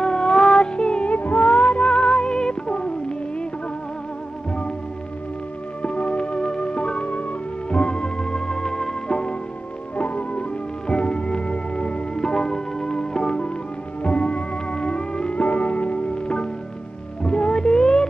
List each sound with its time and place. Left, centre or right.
0.0 s music: centre
1.1 s music: left
5.8 s music: left; by 8.9 s centre
9.9 s music: left
15.3 s music: left